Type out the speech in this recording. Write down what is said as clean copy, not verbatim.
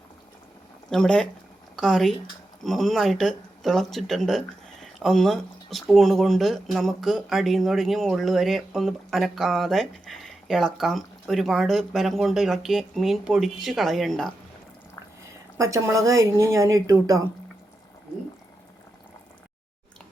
നമ്മുടെ കറി നന്നായിട്ട് തിളച്ചിട്ടുണ്ട്. ഒന്ന് സ്പൂണ് കൊണ്ട് നമുക്ക് അടിയിൽ നിന്ന് തുടങ്ങി മുകളിൽ വരെ ഒന്ന് അനക്കാതെ ഇളക്കാം. ഒരുപാട് ബലം കൊണ്ട് ഇളക്കി മീൻ പൊടിച്ച് കളയണ്ട. പച്ചമുളക് അരിഞ്ഞ് ഞാൻ ഇട്ടു കേട്ടോ.